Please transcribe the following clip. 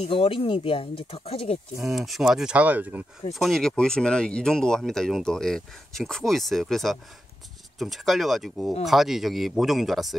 이거 어린 잎이야. 이제 더 커지겠지. 지금 아주 작아요. 지금 그렇지. 손이 이렇게 보이시면은 이 정도 합니다. 이 정도. 예, 지금 크고 있어요. 그래서 좀 헷갈려 가지고 가지 저기 모종인 줄 알았어요.